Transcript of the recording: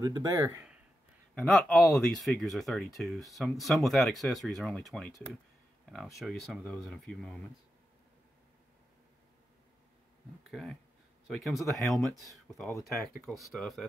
The Bear. Now, not all of these figures are 32. Some without accessories are only 22. And I'll show you some of those in a few moments. Okay. So he comes with a helmet with all the tactical stuff.